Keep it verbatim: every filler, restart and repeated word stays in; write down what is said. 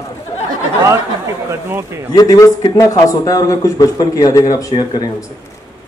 आज उनके कदमों के। ये दिवस कितना खास होता है और अगर कुछ बचपन की यादें अगर आप शेयर करें हमसे।